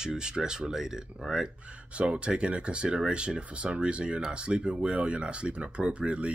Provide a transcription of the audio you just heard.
Stress related, all right? So take into consideration if for some reason you're not sleeping well, you're not sleeping appropriately,